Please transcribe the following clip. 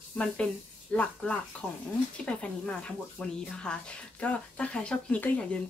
มันเป็นหลักๆของที่ไปแฟนนี้มาทั้งหมดวันนี้นะคะ ก็ถ้าใครชอบคลิปนี้ก็อย่าลืม